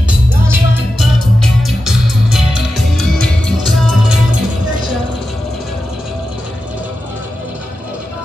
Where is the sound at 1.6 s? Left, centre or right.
Centre.